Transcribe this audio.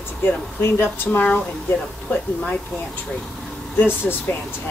To get them cleaned up tomorrow and get them put in my pantry. This is fantastic.